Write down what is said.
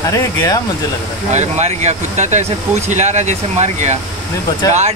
अरे गया मुझे लग रहा है। अरे मर गया कुत्ता तो, ऐसे पूंछ हिला रहा जैसे मर गया। नहीं बचा। गार्ड।